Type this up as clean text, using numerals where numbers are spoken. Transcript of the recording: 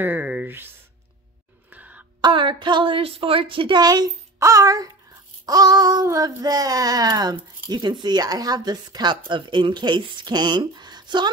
Our colors for today are all of them. You can see I have this cup of encased cane. So I'm